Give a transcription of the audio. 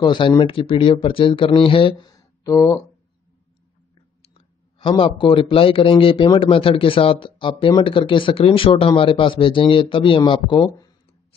Assignment की PDF purchase करनी है तो हम आपको रिप्लाई करेंगे पेमेंट मेथड के साथ। आप पेमेंट करके स्क्रीनशॉट हमारे पास भेजेंगे तभी हम आपको।